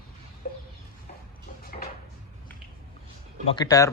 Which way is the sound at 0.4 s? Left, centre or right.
Left.